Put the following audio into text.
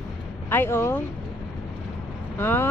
Ay, oh. Ah.